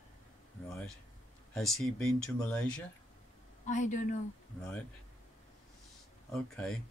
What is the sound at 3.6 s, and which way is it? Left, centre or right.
Speech, left.